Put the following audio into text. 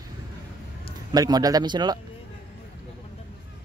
Balik modal tapi sini lo.